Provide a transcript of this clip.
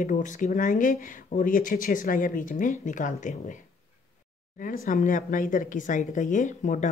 Dots की बनाएंगे और ये 6-6 सिलाइयाँ बीच में निकालते हुए। फ्रेंड्स हमने अपना इधर की साइड का ये मोढा।